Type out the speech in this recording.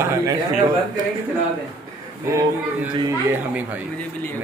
वो जी ये हमी भाई।